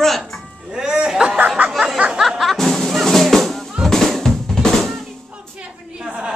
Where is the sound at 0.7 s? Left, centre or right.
Centre.